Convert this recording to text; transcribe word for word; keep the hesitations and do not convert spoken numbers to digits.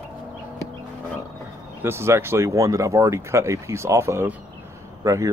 Uh, this is actually one that I've already cut a piece off of right here.